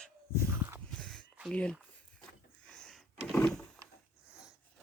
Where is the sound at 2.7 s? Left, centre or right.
Centre.